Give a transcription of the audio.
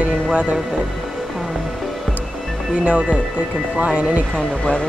Weather, but we know that they can fly in any kind of weather.